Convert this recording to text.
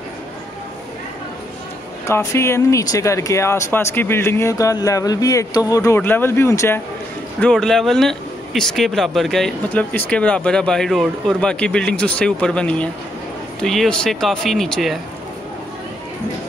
काफ़ी है नीचे करके आसपास की बिल्डिंगों का लेवल भी, एक तो वो रोड लेवल भी ऊंचा है, रोड लेवल ना इसके बराबर का है, मतलब इसके बराबर है बाहर रोड, और बाकी बिल्डिंग्स उससे ऊपर बनी हैं, तो ये उससे काफ़ी नीचे है।